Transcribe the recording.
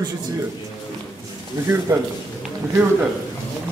Включить свет. Михаил Витальевич. Михаил Витальевич.